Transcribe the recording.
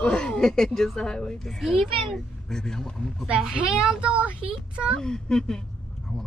Just the highway. Just even Baby, I'm gonna put the handle heats up. I want.